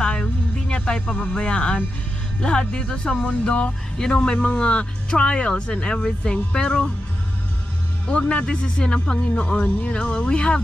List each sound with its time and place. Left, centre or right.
0.0 s music: left
2.4 s speech: left
4.0 s speech: left
8.1 s speech: left